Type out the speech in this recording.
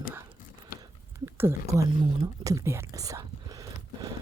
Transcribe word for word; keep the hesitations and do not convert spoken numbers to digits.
มันเกิดก่อนหมู่เนาะถึกแดดละซะ